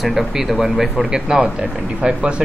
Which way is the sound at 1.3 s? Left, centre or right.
Right.